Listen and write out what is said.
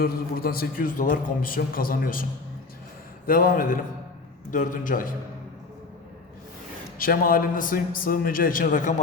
Buradan 800 dolar komisyon kazanıyorsun. Devam edelim. Dördüncü ay. Şema halinde sığmayacağı için rakam.